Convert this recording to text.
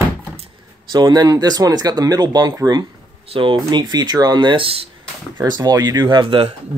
So, and then this one, it's got the middle bunk room. So, neat feature on this. First of all, you do have the